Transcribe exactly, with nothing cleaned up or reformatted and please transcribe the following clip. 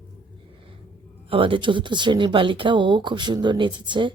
আমাদের চতুর্থ শ্রেণীর বালিকা, ও খুব সুন্দর নেচেছে।